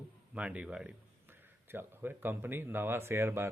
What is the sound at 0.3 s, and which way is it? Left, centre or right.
Speech, centre.